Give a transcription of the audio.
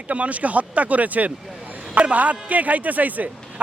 একটা মানুষকে হত্যা করেছেন। আর ভাত কে খাইতে চাইছে?